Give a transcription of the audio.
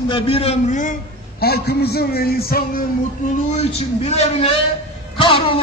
Bir ömrü halkımızın ve insanlığın mutluluğu için bile bile kahrolan.